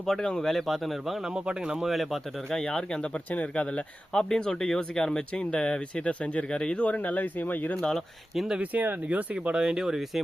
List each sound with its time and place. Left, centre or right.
0.1 s speech: centre
0.4 s speech: centre
1.5 s speech: right
2.6 s speech: centre
3.0 s speech: left
4.3 s speech: left
6.1 s speech: left
6.8 s speech: left
7.8 s speech: centre
8.7 s speech: right
9.0 s speech: right
9.6 s speech: centre